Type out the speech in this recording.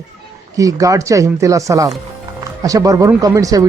की गार्डच्या हिमतीला सलाम, अशा भरभरून कमेंट्स या.